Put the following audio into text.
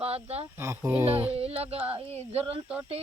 బాధ. ఓహో. ఇలాగా ఈ జ్వరంతో.